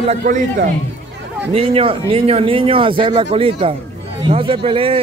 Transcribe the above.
La colita. Niños, niños, niños, hacer la colita. No se peleen.